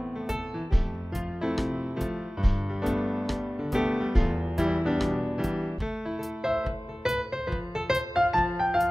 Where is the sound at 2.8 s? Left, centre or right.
Centre.